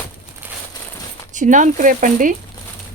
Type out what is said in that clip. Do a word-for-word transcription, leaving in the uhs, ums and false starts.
Chinon crepe అండి.